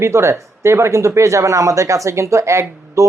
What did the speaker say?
ভিতরে। তো এবার কিন্তু পেয়ে যাবেন আমাদের কাছে কিন্তু একদম।